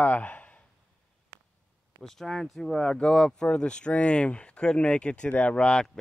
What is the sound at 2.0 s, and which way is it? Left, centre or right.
Speech, centre.